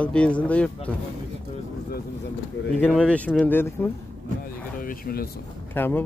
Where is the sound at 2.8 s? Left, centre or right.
Centre.